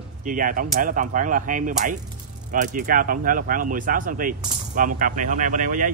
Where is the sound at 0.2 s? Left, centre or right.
Right.